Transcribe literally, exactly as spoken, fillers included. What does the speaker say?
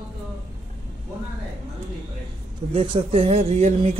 तो देख सकते हैं रियलमी।